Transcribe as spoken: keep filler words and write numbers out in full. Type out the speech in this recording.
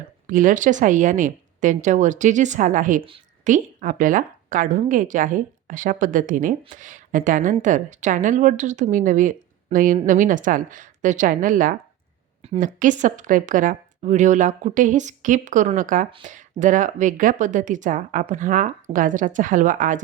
पिलरच्या साहाय्याने त्यांच्यावरची जी साल आहे ती आपल्याला काढून घ्यायची आहे अशा पद्धतीने. त्यानंतर चॅनलवर जर तुम्ही नवी नवीन नवीन असाल तर चॅनलला नक्कीच सबस्क्राईब करा. व्हिडिओला कुठेही स्किप करू नका. जरा वेगळ्या पद्धतीचा आपण हा गाजराचा हलवा आज.